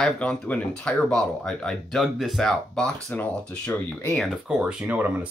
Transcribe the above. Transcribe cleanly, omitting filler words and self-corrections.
I've gone through an entire bottle. I dug this out, box and all, to show you. And of course, you know what I'm going to